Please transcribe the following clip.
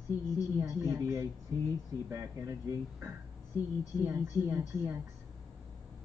CETX. CBAT, CBAC Energy. CETX. CETX.